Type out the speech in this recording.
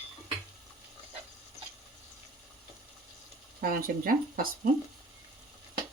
సగం చెంచా పసుపు.